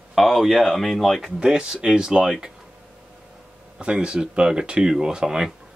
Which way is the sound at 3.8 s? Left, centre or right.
Centre.